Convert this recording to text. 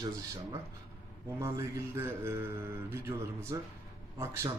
İnşallah. Onlarla ilgili de videolarımızı akşam.